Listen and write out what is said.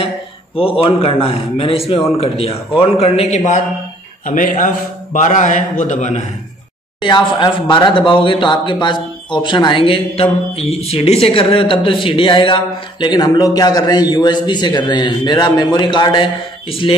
वो ऑन करना है। मैंने इसमें ऑन कर दिया। ऑन करने के बाद हमें F12 है वो दबाना है। आप F12 दबाओगे तो आपके पास ऑप्शन आएंगे। तब CD से कर रहे हो तब तो CD आएगा, लेकिन हम लोग क्या कर रहे हैं, USB से कर रहे हैं। मेरा मेमोरी कार्ड है इसलिए।